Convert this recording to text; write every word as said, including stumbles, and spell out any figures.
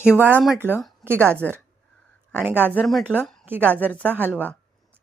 हिवाळा म्हटलं की गाजर आणि गाजर म्हटलं की गाजरचा हलवा.